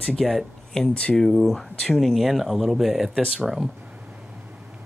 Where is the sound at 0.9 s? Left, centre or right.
Centre.